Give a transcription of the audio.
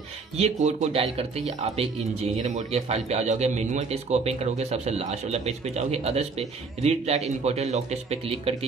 ये कोड को डायल करते ही आप एक इंजीनियर मोड के फाइल पे आ जाओगे। मैनुअल टेस्ट को ओपन करोगे, सबसे लास्ट वाला पेज पे जाओगे, अदर्स पे read write important log test पे क्लिक करके।